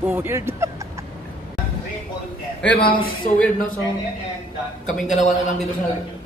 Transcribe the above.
Weird. Eh mga so weird, no? So, kaming dalawa na lang dito sa